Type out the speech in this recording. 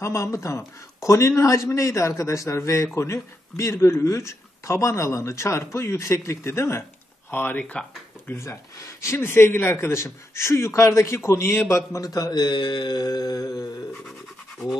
Tamam mı? Tamam. Koninin hacmi neydi arkadaşlar? V koni 1 bölü 3 taban alanı çarpı yükseklikti, değil mi? Harika. Güzel. Şimdi sevgili arkadaşım, şu yukarıdaki konuya bakmanı.